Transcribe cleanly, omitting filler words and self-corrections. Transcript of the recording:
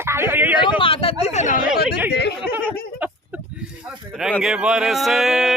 রঙ্গে বরসে।